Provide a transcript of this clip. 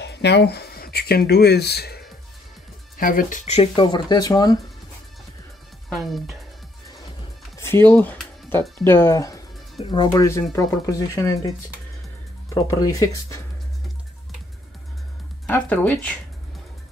Now what you can do is have it tricked over this one and feel that the rubber is in proper position and it's properly fixed. After which,